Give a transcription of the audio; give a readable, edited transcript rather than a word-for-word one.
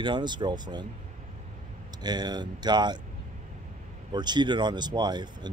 On his girlfriend and cheated on his wife and